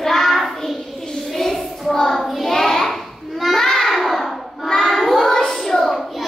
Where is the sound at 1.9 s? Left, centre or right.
Centre.